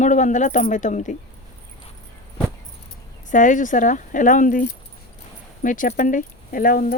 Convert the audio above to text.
399. శారీ చూసారా ఎలా ఉంది? మీరు చెప్పండి ఎలా ఉందో.